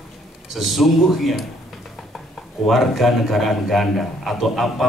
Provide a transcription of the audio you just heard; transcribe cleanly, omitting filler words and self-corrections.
Sesungguhnya kewarganegaraan ganda atau apa